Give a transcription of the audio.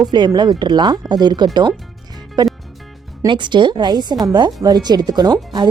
ஃப்ளேமில் விட்டுடலாம், அது இருக்கட்டும். இப்போ நெக்ஸ்ட்டு ரைஸை நம்ம வடித்து எடுத்துக்கணும்.